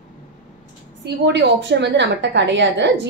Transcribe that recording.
COD option வந்து நம்மகிட்ட கிடையாது.